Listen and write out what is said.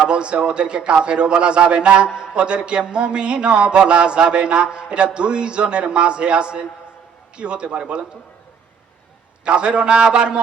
বলছে ওদেরকে কাফেরও বলা যাবে না, ওদেরকে মুমিনও বলা যাবে না, এটা দুইজনের মাঝে আছে। কি হতে পারে বলেন তো? কাফেরও না আবার।